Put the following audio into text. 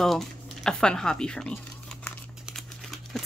A fun hobby for me. Let's